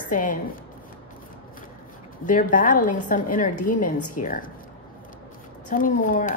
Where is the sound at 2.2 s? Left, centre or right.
Left.